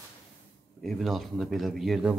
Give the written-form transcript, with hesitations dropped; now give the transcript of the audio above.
Evin altında belə bir yerdə.